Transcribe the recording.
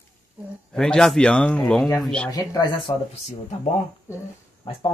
Vem de avião, longe. De avião. A gente traz a solda pro senhor, tá bom? Mas